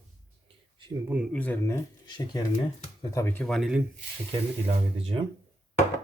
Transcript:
Şimdi bunun üzerine şekerini ve tabii ki vanilin şekerini ilave edeceğim.